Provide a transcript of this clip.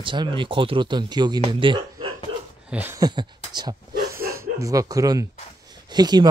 할머니 거들었던 기억이 있는데 참 누가 그런 회귀.